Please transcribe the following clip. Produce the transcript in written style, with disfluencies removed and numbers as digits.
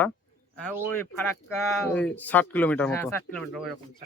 হ্যাঁ, ওই ফারাক্কা ওই 60 কিলোমিটার মতো। 60 কিলোমিটার ওইরকম।